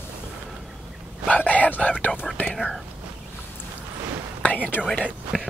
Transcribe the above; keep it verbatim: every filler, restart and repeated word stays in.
But I had leftover dinner. I enjoyed it.